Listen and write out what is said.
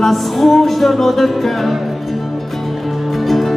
Place rouge de nos deux cœurs.